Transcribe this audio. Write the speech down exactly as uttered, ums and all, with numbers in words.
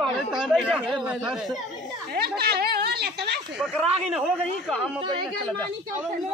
पकड़ा गई ना हो गई का हम।